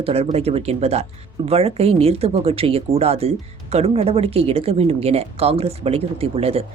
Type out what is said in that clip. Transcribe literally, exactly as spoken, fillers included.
தொடர்புடையவர் என்பதால் வழக்கை நீர்த்துப்போகச் செய்யக்கூடாது, கடும் நடவடிக்கை எடுக்க வேண்டும் என காங்கிரஸ் வலியுறுத்தியுள்ளது.